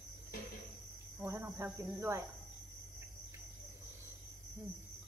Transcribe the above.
โอ้ ให้น้องแพรวกินด้วย